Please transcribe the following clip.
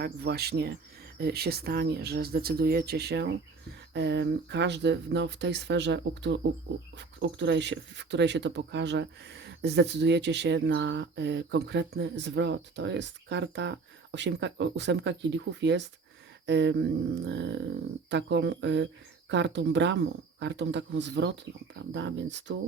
Tak właśnie się stanie, że zdecydujecie się, każdy no, w tej sferze, w której się to pokaże, zdecydujecie się na konkretny zwrot. To jest karta, ósemka kielichów jest taką kartą bramą, kartą taką zwrotną, prawda? Więc tu